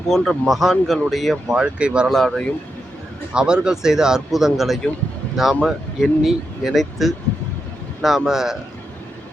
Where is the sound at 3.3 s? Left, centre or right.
Centre.